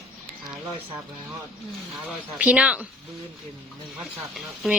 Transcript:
500 ซับให้ฮอด 500 ซับ พี่น้อง บืนขึ้น 1,000 ซับเนาะ แม